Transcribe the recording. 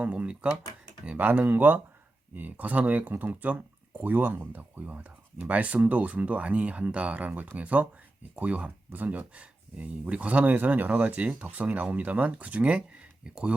뭡니까? 만흥과 거산호의 공통점 고요한 겁니다. 고요하다. 말씀도 웃음도 아니한다라는 걸 통해서 고요함. 무슨 우리 거산호에서는 여러 가지 덕성이 나옵니다만 그 중에 고요.